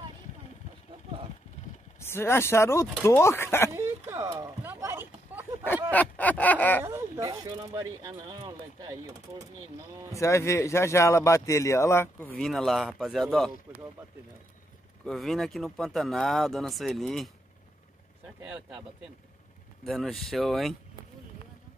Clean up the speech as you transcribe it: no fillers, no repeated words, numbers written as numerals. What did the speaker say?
Você já charutou, cara. Eita. Deixou o lambari. Ah, não, ela caiu. Corvinona. Você vai ver, já já ela bater ali, ó. Olha lá, corvina lá, rapaziada, ó. Corvina aqui no Pantanal, dona Sueli. Será que é ela que tá batendo? Dando show, hein?